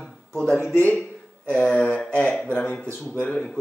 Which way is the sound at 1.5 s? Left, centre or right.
Centre.